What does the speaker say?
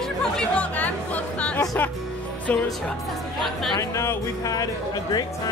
Should probably vlog that. So I'm too obsessed with black men. I know, we've had a great time.